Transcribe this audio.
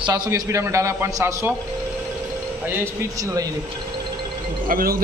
700 की स्पीड हमने डाला, 700, और ये स्पीड चल रही है। अभी रोक।